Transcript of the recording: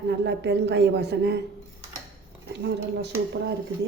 நல்லா பெருங்காய வாசனை எல்லாம் நல்லா சூப்பராக இருக்குது.